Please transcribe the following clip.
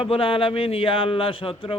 রব্বুল আলামিন, ইয়া আল্লাহ, 17।